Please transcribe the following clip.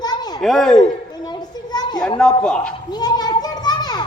ஏய். என்ன அடிச்சிட்டு தானே? என்னப்பா? நீ என்ன அடிச்சிட்டு தானே?